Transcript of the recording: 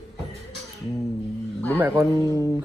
Bố mẹ con.